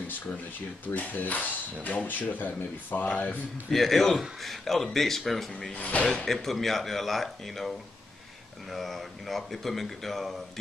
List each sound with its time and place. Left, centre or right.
0.9 s speech: left
3.7 s speech: centre
5.8 s speech: left
6.2 s speech: centre